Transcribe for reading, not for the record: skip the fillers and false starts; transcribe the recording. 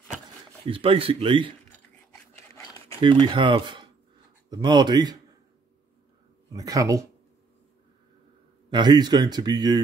Is basically, here we have the Mardie and the camel. Now he's going to be